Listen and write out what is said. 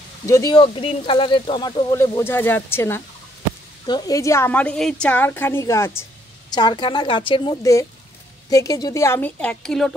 যদিও গ্রিন কালারের টমেটো বলে বোঝা যাচ্ছে না। তো এই যে আমার এই চারখানি গাছ, চারখানা গাছের মধ্যে থেকে যদি আমি 1 কিলো।